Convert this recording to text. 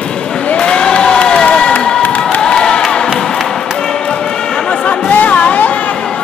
Bien. Vamos, Andrea, ¿eh?